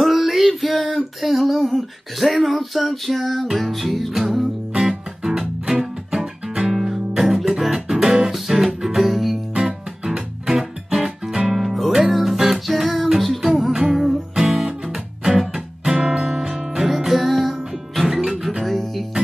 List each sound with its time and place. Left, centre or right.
0.0 s music: centre
2.1 s a sound: centre
4.7 s music: centre